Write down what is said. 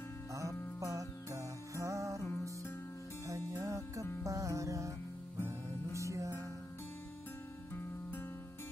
Apakah harus hanya kepada manusia?